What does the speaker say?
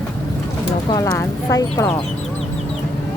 แล้วก็ร้านไส้กรอก